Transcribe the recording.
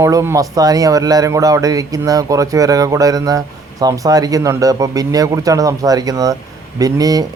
മോളും മസ്താനി അവരെല്ലാവരും കൂടെ അവിടെ ഇരിക്കുന്ന കുറച്ച് പേരൊക്കെ കൂടെ ഇരുന്ന് സംസാരിക്കുന്നുണ്ട്. അപ്പോൾ ബിന്നിയെക്കുറിച്ചാണ് സംസാരിക്കുന്നത്. ബിന്നി.